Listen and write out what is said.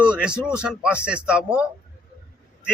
Resolution pass చేస్తాము.